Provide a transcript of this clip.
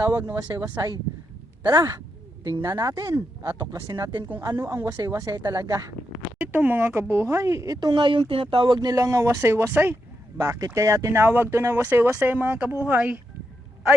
Tawag na wasay-wasay. Tara, tingnan natin at tuklasin natin kung ano ang wasay-wasay talaga. Ito mga kabuhay, ito nga yung tinatawag nila nga wasay-wasay. Bakit kaya tinawag to na wasay-wasay mga kabuhay? Ay,